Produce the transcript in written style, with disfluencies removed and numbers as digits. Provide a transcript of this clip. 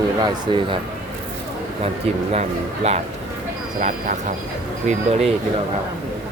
รายซื้อครับ น้ำจิ้มน้ำราด สลัดผักครับกรีนเบอร์รี่พี่น้องครับ